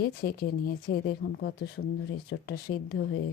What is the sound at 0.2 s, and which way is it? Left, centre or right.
Speech, left.